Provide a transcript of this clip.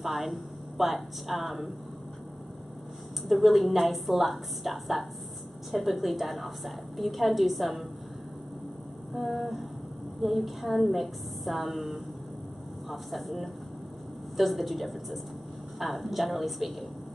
Fine, but the really nice luxe stuff, that's typically done offset. But you can do some, you can mix some offset. Those are the two differences, generally speaking.